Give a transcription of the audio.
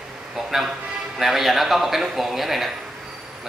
1 5. Nè bây giờ nó có một cái nút nguồn như thế này nè.